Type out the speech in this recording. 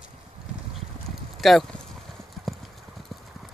Go.